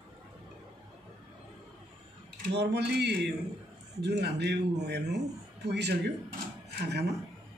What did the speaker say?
Normally जुन हामीले हेर्नु पुगिसक्यो आँखामा।